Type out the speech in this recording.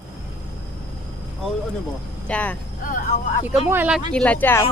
เอาเนี่ยบ่ จ้า เออเอา ขี้กระมวยลักกินละจ้า